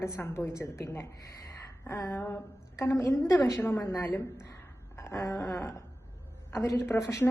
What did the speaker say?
സംഭവിച്ചത്. പിന്നെ കാരണം എന്ത് വിഷമം വന്നാലും അവരൊരു പ്രൊഫഷണൽ.